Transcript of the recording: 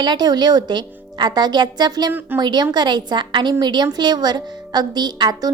ठेवले होते. आता गॅसचा फ्लेम मीडियम करायचा आणि मीडियम फ्लेमवर अगदी आतून.